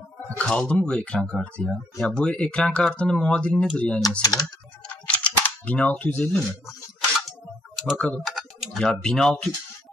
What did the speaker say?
Kaldı mı bu ekran kartı ya? Ya bu ekran kartının muadili nedir yani mesela? 1650 mi? Bakalım. Ya 1600.